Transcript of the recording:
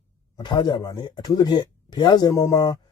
မထားကြပါနဲ့။အထူးသဖြင့်ဘုရားစင်ပေါ်မှာ။